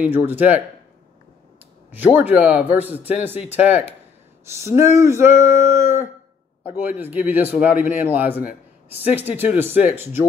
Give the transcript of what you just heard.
Georgia Tech. Georgia versus Tennessee Tech. Snoozer. I'll go ahead and just give you this without even analyzing it. 62-6, Georgia.